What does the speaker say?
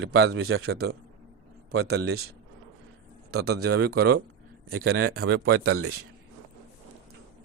5 20 145, তত যেভাবে করো এখানে হবে 45।